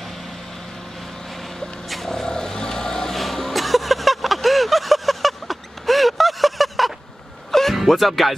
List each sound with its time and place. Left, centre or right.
1.3 s vehicle: centre
1.9 s a sound: centre
2.2 s vehicle: left
3.2 s a sound: centre
3.5 s vehicle: centre
7.7 s speech: centre